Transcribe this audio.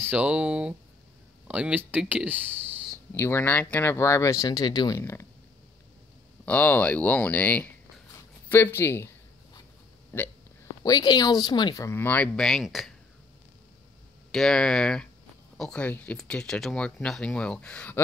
So, I missed the kiss. You were not gonna bribe us into doing that. Oh, I won't, eh? 50. Where are you getting all this money from? My bank. Duh. Okay, if this doesn't work, nothing will.